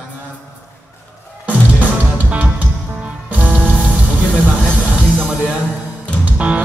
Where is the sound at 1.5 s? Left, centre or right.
Right.